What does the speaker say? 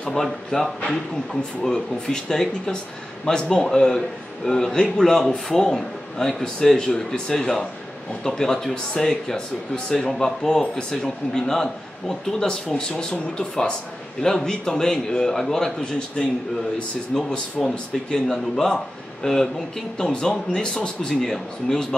Trabalho, claro, tudo com fichas técnicas, mas bom, regular o forno, hein, que seja em temperatura seca, que seja em vapor, que seja em combinado, bom, todas as funções são muito fáceis. E lá eu vi também, agora que a gente tem esses novos fornos pequenos lá no bar, bom, quem estão usando nem são os cozinheiros, os meus.